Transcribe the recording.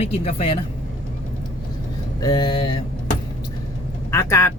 ไม่กินกาแฟนะ แต่ อากาศ